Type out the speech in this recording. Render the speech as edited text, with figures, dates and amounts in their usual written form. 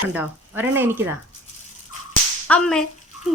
ഉണ്ടോ? ഒരെണ്ണം എനിക്കിതാ. അമ്മേ.